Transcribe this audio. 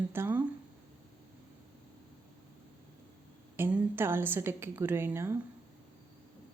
ఎంత అలసటకి గురైనా.